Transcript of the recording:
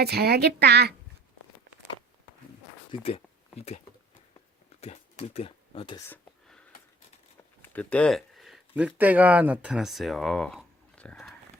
자야겠다. 늑대, 늑대, 늑대, 늑대. 아, 됐어. 그때 늑대가 나타났어요. 자.